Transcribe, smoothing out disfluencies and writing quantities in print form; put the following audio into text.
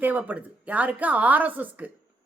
தேவைப்படுது. யாருக்கு? ஆர்எஸ்எஸ்க்கு.